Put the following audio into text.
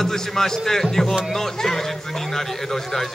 しまして日本の忠実になり、江戸時代。